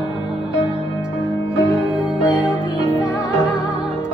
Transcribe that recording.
You will be found.